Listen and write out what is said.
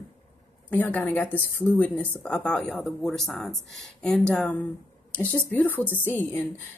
Y'all kind of got this fluidness about y'all, the water signs. And it's just beautiful to see. And